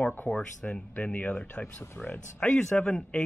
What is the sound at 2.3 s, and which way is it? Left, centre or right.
Speech, centre.